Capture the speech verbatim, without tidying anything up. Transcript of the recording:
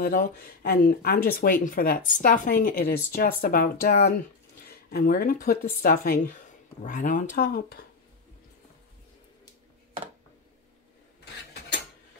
Little, and I'm just waiting for that stuffing. It is just about done. And we're gonna put the stuffing right on top.